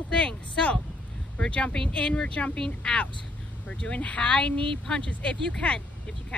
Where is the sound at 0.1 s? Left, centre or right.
Left.